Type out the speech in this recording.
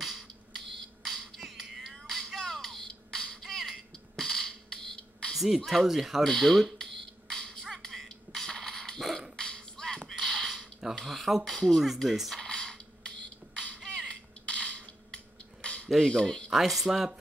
See, it tells you how to do it. Now, how cool is this? There you go. I slap.